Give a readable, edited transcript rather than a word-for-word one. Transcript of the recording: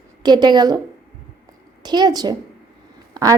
কেটে গেল, ঠিক আছে? আর।